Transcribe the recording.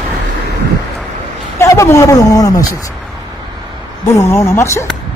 Album wana bolongola na marché, bolongola na marché.